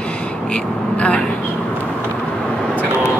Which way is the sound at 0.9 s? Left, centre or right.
Left.